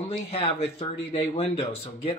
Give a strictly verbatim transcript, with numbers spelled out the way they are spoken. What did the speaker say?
Only have a thirty day window, so get